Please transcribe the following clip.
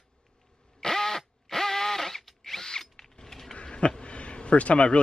First time I've really